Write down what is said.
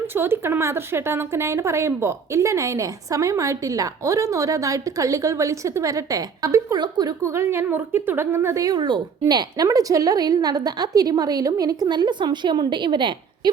ചോദിക്കണം ആദർശേട്ടാന്നൊക്കെ നയന പറയുമ്പോ, ഇല്ല നയനെ, സമയമായിട്ടില്ല, ഓരോന്നോരോന്നായിട്ട് കള്ളികൾ വലിച്ചത് വരട്ടെ, അഭിക്കുള്ള കുരുക്കുകൾ ഞാൻ മുറുക്കി തുടങ്ങുന്നതേ ഉള്ളൂ. പിന്നെ നമ്മുടെ ജ്വല്ലറിയിൽ നടന്ന ആ തിരിമറിയിലും എനിക്ക് നല്ല സംശയമുണ്ട് ഇവനെ.